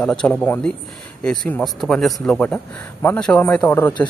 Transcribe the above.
చాలా చాలా బాగుంది. ఏసీ మస్తు పనిచేస్తుంది లోపల. మన షవర్మా అయితే ఆర్డర్ వచ్చేసి.